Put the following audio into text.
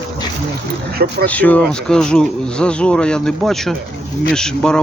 Що я вам скажу, зазора я не бачу між барабанами.